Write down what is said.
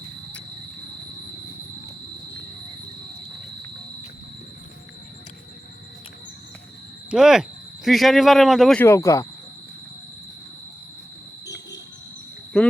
এই ফিশারি বারের মধ্যে বসি বাবুকা।